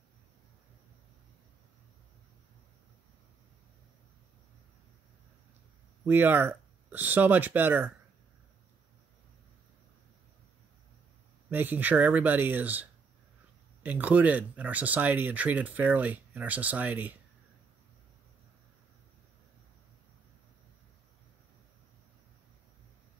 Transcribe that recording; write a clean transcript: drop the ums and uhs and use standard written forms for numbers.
We are so much better making sure everybody is included in our society and treated fairly in our society.